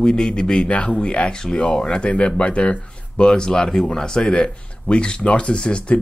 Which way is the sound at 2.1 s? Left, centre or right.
Left.